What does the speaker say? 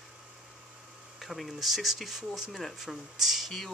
Coming in the 64th minute from Teal.